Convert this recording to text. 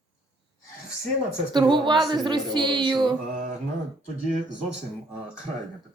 Всі на це Торгували з Сергію Росією. Григоровичу. Ну, тоді зовсім крайнє.